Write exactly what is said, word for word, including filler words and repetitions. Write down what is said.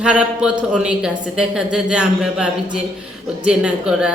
খারাপ পথ অনেক আছে। দেখা যায় যে আমরা ভাবি যে জেনা করা।